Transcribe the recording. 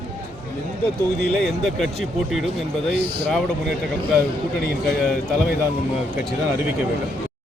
எந்த தொகுதியில் எந்த கட்சி போட்டியிடும் என்பதை திராவிட முன்னேற்ற கழக கூட்டணியின் தலைமை தாங்கும் கட்சி தான் அறிவிக்க வேண்டும்.